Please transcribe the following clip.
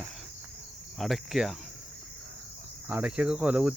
അടയ്ക്കൊക്കെ കൊല.